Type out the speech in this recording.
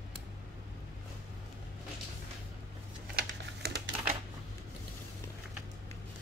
(no speech)